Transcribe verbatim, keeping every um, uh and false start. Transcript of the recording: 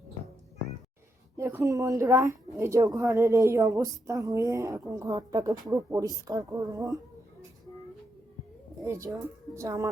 দেখুন বন্ধুরা, এই যে ঘরের এই অবস্থা হয়ে এখন ঘরটাকে পুরো পরিষ্কার করব। এই যে জামা।